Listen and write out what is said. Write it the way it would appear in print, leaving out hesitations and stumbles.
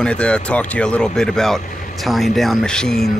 Wanted to talk to you a little bit about tying down machines.